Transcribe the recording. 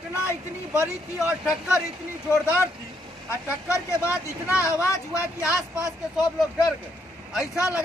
घटना इतनी बड़ी थी और टक्कर इतनी जोरदार थी और टक्कर के बाद इतना आवाज हुआ कि आसपास के सब लोग डर गए। ऐसा लगा।